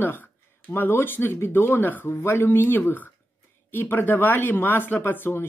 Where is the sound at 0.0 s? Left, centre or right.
Left.